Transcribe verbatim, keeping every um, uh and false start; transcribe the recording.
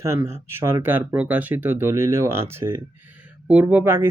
সরকার প্রকাশিত দলিলেও আছে। পূর্ব।